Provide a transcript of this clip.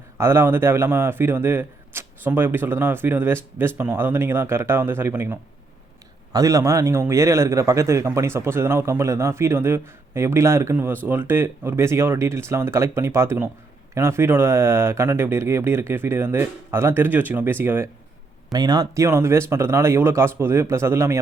அதெல்லாம் வந்து தேவையில்லாமல் ஃபீடு வந்து ரொம்ப எப்படி சொல்கிறதுனா ஃபீடு வந்து வேஸ்ட் பண்ணும். அதை வந்து நீங்கள் தான் கரெக்டாக வந்து சரி பண்ணிக்கணும். அது இல்லாமல் நீங்கள் உங்கள் ஏரியாவில் இருக்கிற பக்கத்து கம்பெனி சப்போஸ் எதனா ஒரு கம்பெனியில் இருந்தால் ஃபீடு வந்து எப்படிலாம் இருக்குன்னு சொல்லிட்டு ஒரு பேசிக்காக ஒரு டீட்டெயில்ஸ்லாம் வந்து கலெக்ட் பண்ணி பார்த்துக்கணும். ஏன்னா ஃபீடோட கண்டென்ட் எப்படி இருக்குது ஃபீடு வந்து அதெல்லாம் தெரிஞ்சு வச்சுக்கணும் பேசிக்காகவே. மெயினாக தீவனம் வந்து வேஸ்ட் பண்ணுறதுனால எவ்வளோ காசு போகுது, ப்ளஸ் அது இல்லாமல்.